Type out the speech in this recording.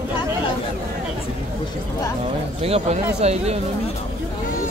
Venga, ponernos ahí, Leo, Noemi.